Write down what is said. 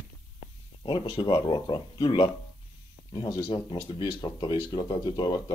Olipas hyvää ruokaa. Kyllä. Ihan siis ehdottomasti 5/5. Kyllä täytyy toivoa, että